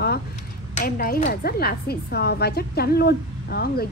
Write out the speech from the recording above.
Đó, em đấy là rất là xịn sò và chắc chắn luôn. Đó, người.